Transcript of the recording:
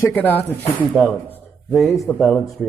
Check it out, it should be balanced. There's the balanced.